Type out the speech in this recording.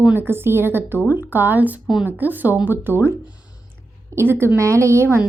ஸ்பூனுக்கு சீரகத்தூள், 1/4 ஸ்பூனுக்கு சோம்புத்தூள். இதுக்கு மேலேயே வந்து.